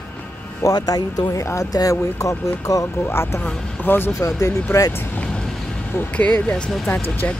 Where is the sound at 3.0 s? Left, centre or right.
Left.